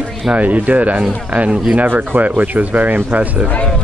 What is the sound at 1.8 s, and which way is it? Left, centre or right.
Speech, right.